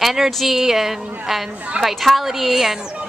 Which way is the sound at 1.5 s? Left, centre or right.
Right.